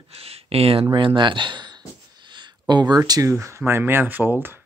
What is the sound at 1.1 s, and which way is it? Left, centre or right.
Speech, right.